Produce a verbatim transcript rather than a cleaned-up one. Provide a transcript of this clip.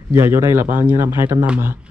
Giờ vô đây là bao nhiêu năm? Hai trăm năm hả?